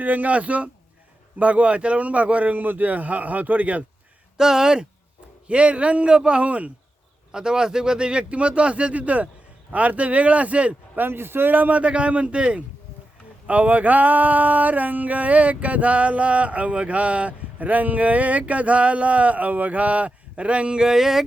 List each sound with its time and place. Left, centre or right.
0.0 s a sound: right
4.4 s speech: centre
5.5 s speech: right
7.3 s speech: centre; by 9.3 s right
9.7 s a sound: right
10.9 s speech: right
11.5 s speech: right
11.8 s speech: right
13.5 s a sound: right; by 21.2 s centre